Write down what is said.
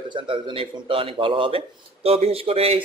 চান তাদের জন্য এই ফোনটা অনেক ভালো হবে। তো বিশেষ করে এই